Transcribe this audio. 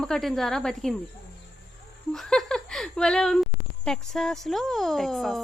కట్టిన ద్వారా బతికింది. భలే ఉంది. టెక్సాస్లో.